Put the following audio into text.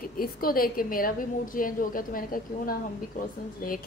इसको देख के मेरा भी मूड चेंज हो गया, तो मैंने कहा क्यों ना हम भी क्रोसन्स लेके।